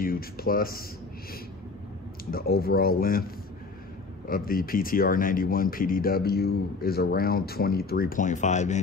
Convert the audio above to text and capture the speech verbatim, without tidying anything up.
Huge plus. The overall length of the P T R ninety-one P D W is around twenty-three point five inches.